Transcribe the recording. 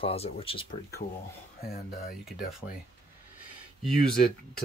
Closet, which is pretty cool, and you could definitely use it.